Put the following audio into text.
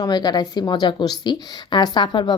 সময় কাটাইছি, মজা করছি। আর সাফার বাবা।